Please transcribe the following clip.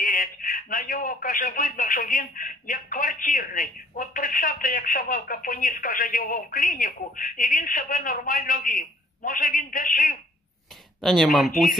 На його, каже, видно, що він як квартирний. От представте, як Самвелка поніс, каже, його в клініку, і він себе нормально вів. Може, він де жив? Та ні, мам, пусть.